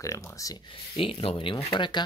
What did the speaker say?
Queremos así. Y nos venimos para acá.